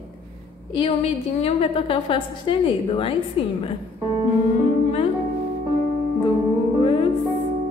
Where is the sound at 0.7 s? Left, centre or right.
Left.